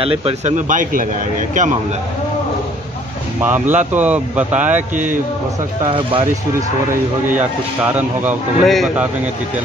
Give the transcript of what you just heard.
कार्यालय परिसर में बाइक लगाया गया है, क्या मामला है? मामला तो बताया कि हो सकता है बारिश उरिश हो रही होगी या कुछ कारण होगा, वो तो वही बता देंगे डिटेल।